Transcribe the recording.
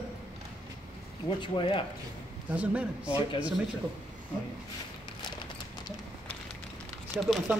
Which way up? Doesn't matter. Oh, okay, symmetrical. Oh, yeah. See, I've got my thumb.